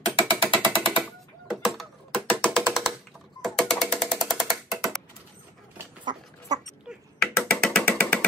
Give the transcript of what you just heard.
Stop. Stop.